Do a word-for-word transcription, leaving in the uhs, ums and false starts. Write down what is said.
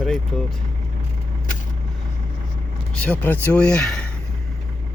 Тут. Все працює.